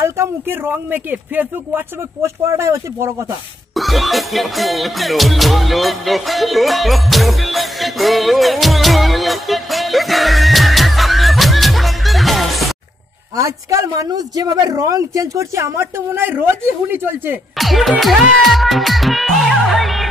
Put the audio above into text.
হালকা মুখে রং মেখে ফেসবুক হোয়াটসঅ্যাপে পোস্ট করাটাই হচ্ছে বড় কথা। আজকাল মানুষ যেভাবে রং চেঞ্জ করছে, আমার তো মনে হয় রোজই হোলি চলছে।